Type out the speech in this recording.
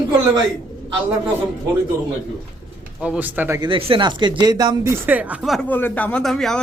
করলে ভাই আল্লাহর কসম ফোনই ধরুন না কেউ। অবস্থাটা কি দেখছেন? আজকে যে দাম দিছে, আবার বলে দামাদামি আবার।